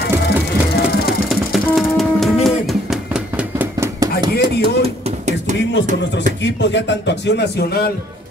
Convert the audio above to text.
Y miren, ayer y hoy estuvimos con nuestros equipos, ya tanto Acción Nacional